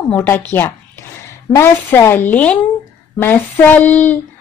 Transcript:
मोटा किया। Muslin, muscle.